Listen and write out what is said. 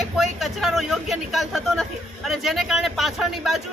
કોઈ કચરાનો યોગ્ય નિકાલ થતો નથી અને જેને કારણે પાછળની બાજુ.